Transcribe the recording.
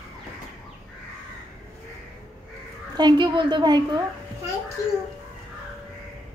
Thank you बोल दो भाई को। Thank you.